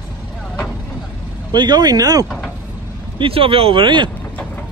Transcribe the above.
Where are you going now? You need to have it over here.